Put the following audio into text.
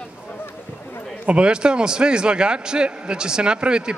Obaveštavamo sve izlagače da će se napraviti